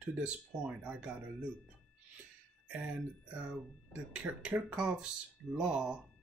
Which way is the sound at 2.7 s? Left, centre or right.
Right.